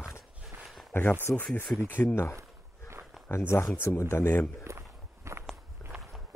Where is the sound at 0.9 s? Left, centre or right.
Left.